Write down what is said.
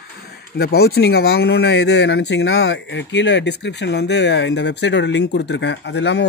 இந்த பவுச் நீங்கள் வாங்கணும்னு எது நினச்சிங்கன்னா கீழே டிஸ்கிரிப்ஷனில் வந்து இந்த வெப்சைட்டோட லிங்க் கொடுத்துருக்கேன். அது இல்லாமல்.